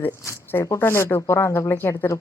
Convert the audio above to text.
சரி, கூட்டாளி வீட்டுக்கு போகிறோம், அந்த பிள்ளைக்கும் எடுத்துகிட்டு.